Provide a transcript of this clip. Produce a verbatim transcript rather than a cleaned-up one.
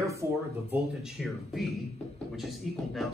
Therefore, the voltage here V, which is equal now